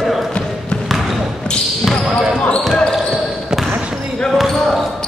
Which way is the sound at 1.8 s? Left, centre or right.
Centre.